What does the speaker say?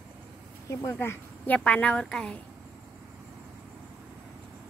हे बघा, या पानावर काय आहे.